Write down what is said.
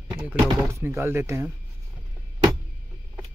एक लो बॉक्स निकाल देते हैं।